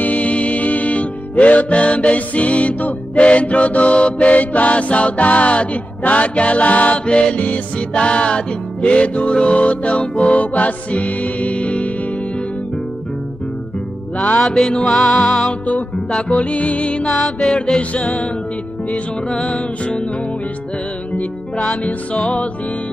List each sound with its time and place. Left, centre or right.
0.0 s music: left
7.1 s music: left
14.1 s music: left
14.4 s music: centre
17.7 s music: left
22.2 s music: left